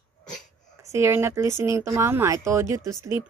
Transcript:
Kasi you're not listening to mama. I told you to sleep.